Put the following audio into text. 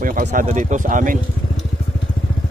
Po yung kalsada dito sa amin.